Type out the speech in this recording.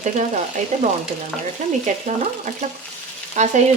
పెద్దగా అయితే బాగుంటుంది అనమాట. అట్లా మీకు ఎట్లానో అట్లా ఆ సైజు.